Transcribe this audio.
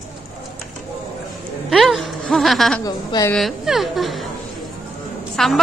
Gompel. Sambal.